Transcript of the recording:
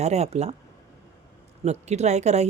आहे आपला. नक्की ट्राय करा.